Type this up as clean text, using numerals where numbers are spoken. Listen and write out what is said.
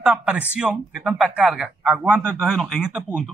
Presión, qué tanta carga aguanta el terreno en este punto.